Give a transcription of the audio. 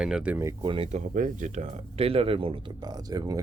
দিয়ে মেক করে নিতে হবে, যেটা টেইলারের মূলত কাজ। এবং